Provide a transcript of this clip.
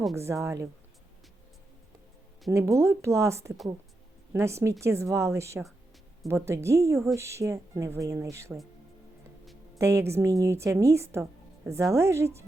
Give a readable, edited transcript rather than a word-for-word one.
Вокзалів. Не було й пластику на сміттєзвалищах, бо тоді його ще не винайшли. Те, як змінюється місто, залежить.